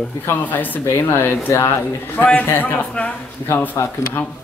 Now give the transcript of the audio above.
Vi kommer faktisk tilbage, når det er. Hvor er det, kommer fra? Vi kommer fra København.